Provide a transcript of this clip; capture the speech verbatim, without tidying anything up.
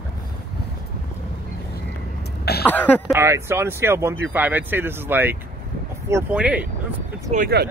All right, so on a scale of one through five, I'd say this is like a four point eight. It's, it's really good.